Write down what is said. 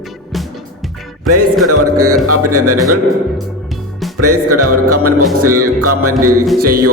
Price കണ്ടവർക്ക് അഭിനന്ദനങ്ങൾ. Price കണ്ടവർ കമന്റ് ബോക്സിൽ കമന്റ് ചെയ്യുക.